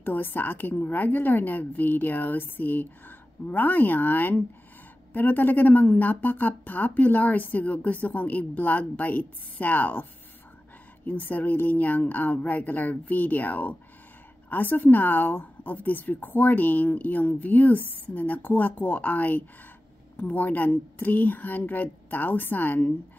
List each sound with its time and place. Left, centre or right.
0.0 s speech: left
11.1 s speech: left